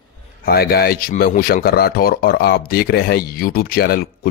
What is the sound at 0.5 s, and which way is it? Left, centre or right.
Speech, left.